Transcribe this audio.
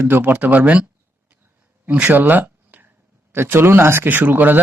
পড়তে পারবেন ইনশাআল্লাহ। তো চলুন আজকে শুরু করা যাক।